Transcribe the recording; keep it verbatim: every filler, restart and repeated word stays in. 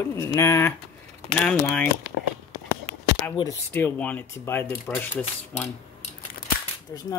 Nah, nah, I'm lying. I would have still wanted to buy the brushless one. There's not.